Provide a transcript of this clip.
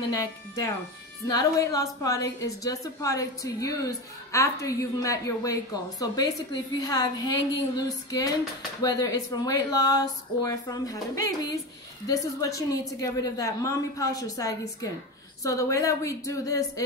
The neck down. It's not a weight loss product, it's just a product to use after you've met your weight goal. So basically, if you have hanging loose skin, whether it's from weight loss or from having babies, this is what you need to get rid of that mommy pouch or saggy skin. So the way that we do this